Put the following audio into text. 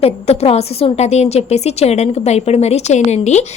పెద్ద ప్రాసెస్ ఉంటుంది అని చెప్పేసి చేయడానికి భయపడి మరీ చేయనండి.